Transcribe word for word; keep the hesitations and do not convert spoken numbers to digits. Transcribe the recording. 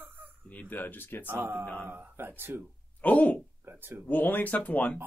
You need to just get something done. Uh, got two. Oh! Got two. We'll only accept one.